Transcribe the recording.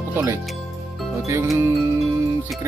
Putol eh. So ito yung secret.